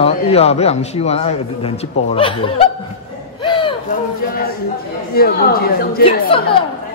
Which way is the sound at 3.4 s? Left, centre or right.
Centre.